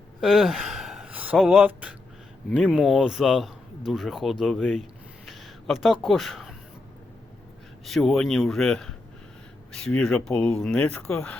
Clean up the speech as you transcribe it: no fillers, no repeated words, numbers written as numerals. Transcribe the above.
Салат мімоза дуже ходовий. А також сьогодні вже свіжа полуничка.